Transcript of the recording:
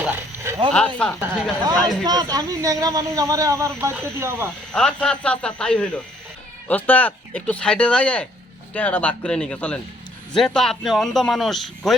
আচ্ছা ঠিক আছে, তাই হইলো। ওস্তাদ, আমি ন্যাংরা মানুষ, আমারে আবার বাড়িতে দিও আবার। আচ্ছা আচ্ছা আচ্ছা, তাই হইলো। ওস্তাদ একটু সাইডে যাই, টেহাটা ভাগ করে নিয়ে চলেন। যেহেতু আপনি অন্ধ মানুষ।